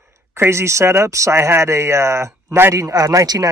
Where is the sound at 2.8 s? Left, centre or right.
Right.